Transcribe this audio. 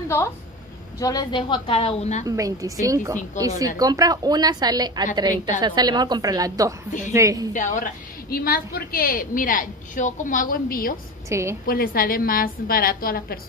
Dos, yo les dejo a cada una 25. Y si compras una sale a 30. O sea, sale mejor comprar las dos. Sí, se ahorra. Y más porque, mira, yo como hago envíos, pues le sale más barato a las personas.